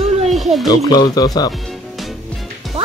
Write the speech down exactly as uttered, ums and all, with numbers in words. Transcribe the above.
Go close those up.